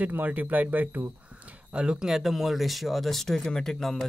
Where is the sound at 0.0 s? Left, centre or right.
Right.